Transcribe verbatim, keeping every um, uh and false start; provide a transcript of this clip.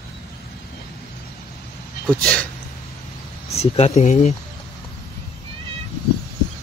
कुछ सिखाते हैं ये।